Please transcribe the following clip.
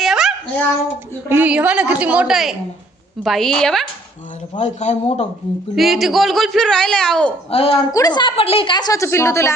ये बा. ये बा ना, किती मोठं आहे बाई, ये बा. अरे बाई, काय मोठं पिल्लू. हे ते गोल गोल फिरू राहिलंय अहो. अरे यार, कुठे सापडले हे कासवाचं पिल्लू तुला?